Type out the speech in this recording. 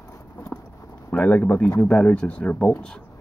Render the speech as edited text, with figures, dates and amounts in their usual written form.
What I like about these new batteries is their bolts.